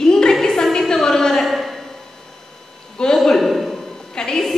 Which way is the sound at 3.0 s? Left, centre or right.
Left.